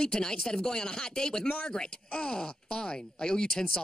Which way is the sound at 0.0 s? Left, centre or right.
Left.